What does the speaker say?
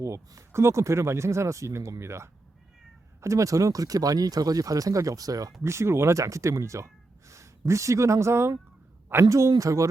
그만큼 배를 많이 생산할 수 있는 겁니다. 하지만 저는 그렇게 많이 결과지 받을 생각이 없어요. 밀식을 원하지 않기 때문이죠. 밀식은 항상 안 좋은 결과를